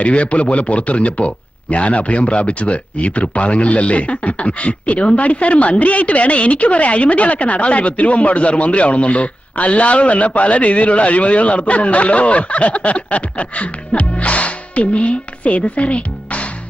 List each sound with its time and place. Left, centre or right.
0.0 s speech: left